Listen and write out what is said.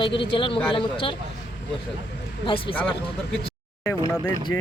জলপাইগুড়ি জেলার মহিলা মোর্চার ভাইস প্রেসিডেন্ট। ওনাদের যে।